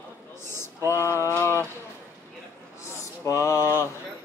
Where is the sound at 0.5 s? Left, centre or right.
Left.